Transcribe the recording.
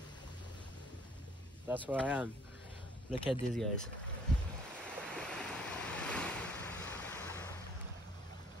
That's where I am. Look at these guys.